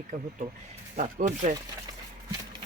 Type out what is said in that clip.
Готова. Так, отже,